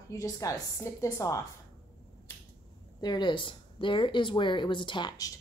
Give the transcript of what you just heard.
You just got to snip this off. There it is. There is where it was attached.